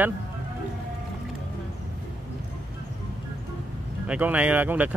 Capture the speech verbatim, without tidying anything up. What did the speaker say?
Này con này là con đực.